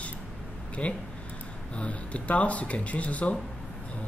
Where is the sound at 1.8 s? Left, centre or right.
Left.